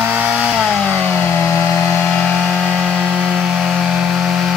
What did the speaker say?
(no speech)